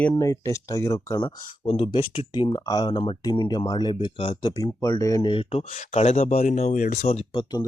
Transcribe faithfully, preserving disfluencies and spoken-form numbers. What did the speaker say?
And night test ಆಗಿರೋ ಕಾರಣ ಒಂದು ಬೆಸ್ಟ್ ಟೀಮ್ ನಮ್ಮ team India ಮಾಡಲೇಬೇಕಾಗುತ್ತೆ. Pink ball day and night. ಕಳೆದ ಬಾರಿ ನಾವು ಎರಡು ಸಾವಿರದ ಇಪ್ಪತ್ತೊಂದು.